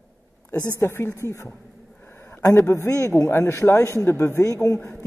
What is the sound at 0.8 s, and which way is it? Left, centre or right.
A woman's voice, left.